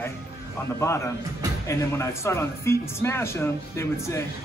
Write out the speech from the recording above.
On the bottom. And then when I'd start on the feet and smash them, they would say,